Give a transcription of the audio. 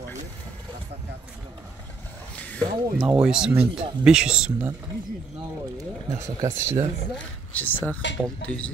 Navoiy sement 500 so'mdan. Доставка si ichida. Jizzax 600.